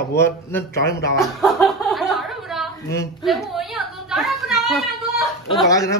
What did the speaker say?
不能招认不招啊？招认不着。嗯。再问问杨总，招认不招啊？杨总。我过来给他。